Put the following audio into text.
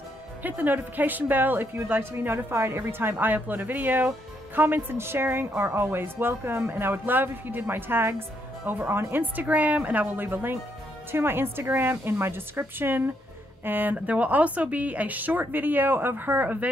Hit the notification bell if you would like to be notified every time I upload a video. Comments and sharing are always welcome, and I would love if you did my tags over on Instagram, and I will leave a link to my Instagram in my description. And there will also be a short video of her available.